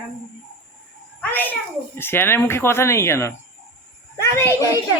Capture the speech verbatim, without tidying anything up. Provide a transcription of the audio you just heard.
আরে এইটা। শ্যানের মুখে কথা নেই কেন? আরে এইটা এইটা।